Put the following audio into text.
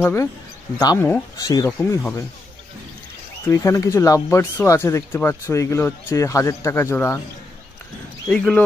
হবে, দামও সেই রকমই হবে। তো এখানে কিছু লাভবার্ডসও আছে দেখতে পাচ্ছ, এইগুলো হচ্ছে 1000 টাকা জোড়া। এইগুলো।